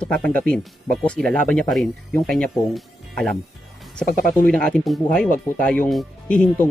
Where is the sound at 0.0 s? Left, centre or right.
Centre.